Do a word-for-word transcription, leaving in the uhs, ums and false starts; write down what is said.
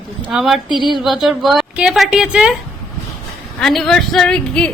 আমার তিরিশ বছর বয়স। কে পাঠিয়েছে অ্যানিভার্সারি?